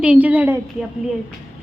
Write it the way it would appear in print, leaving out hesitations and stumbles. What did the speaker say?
त्यांची झाडं आहेत, ती आपली आहेत.